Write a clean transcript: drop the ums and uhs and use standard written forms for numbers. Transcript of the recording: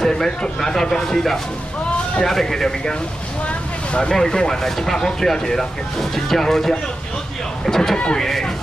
谁没拿到东西的？这还袂摕到物件。来，莫伊讲完来100块最后一个人，真正好食，这足贵呢。